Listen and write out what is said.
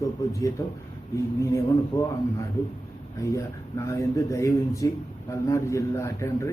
జీతం నేనేమనుకో అన్నాడు. అయ్యా, నా యందు దయ ఉంచి పల్నాడు జిల్లా అటెండర్.